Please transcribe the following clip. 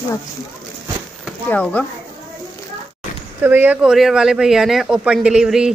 क्या होगा। तो भैया कोरियर वाले भैया ने ओपन डिलीवरी।